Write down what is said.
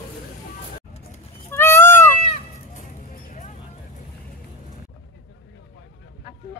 I feel